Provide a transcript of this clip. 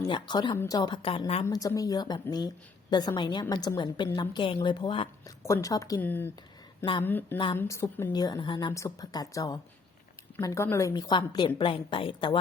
เนี่ยเขาทำจอผักกาดน้ำมันจะไม่เยอะแบบนี้ แต่สมัยเนี้ยมันจะเหมือนเป็นน้ำแกงเลยเพราะว่าคนชอบกิน น้ำซุปมันเยอะนะคะ น้ำซุปผักกาดจอ มันก็เลยมีความเปลี่ยนแปลงไปแต่ว่า